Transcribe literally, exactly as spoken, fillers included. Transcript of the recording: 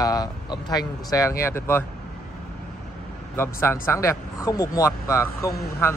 À, âm thanh của xe nghe tuyệt vời. Gầm sàn sáng đẹp, không mục mọt và không han.